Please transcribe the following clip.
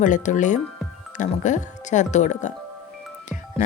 വെളുത്തുള്ളിയും നമുക്ക് ചേർത്ത് കൊടുക്കാം.